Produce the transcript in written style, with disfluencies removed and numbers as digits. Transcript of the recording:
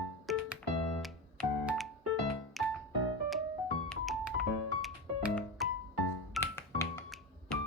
(no speech)